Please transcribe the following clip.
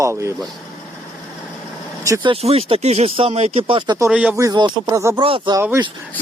Ебать. Чи це ж ви ж такий же самий екіпаж, який я визвав, щоб розібратися, а ви ж.